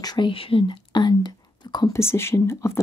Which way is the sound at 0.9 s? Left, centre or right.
Left.